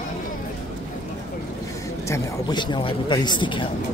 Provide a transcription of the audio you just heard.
Damn it, I wish now I had my bloody stick out.